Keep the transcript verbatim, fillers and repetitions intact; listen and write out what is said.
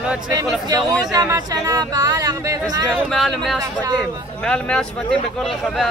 לא הצליחו לחזור מזה. יסגרו אותם עד שנה הבאה להרבה זמן. יסגרו מעל מאה שבטים, מעל מאה שבטים בכל רחבי.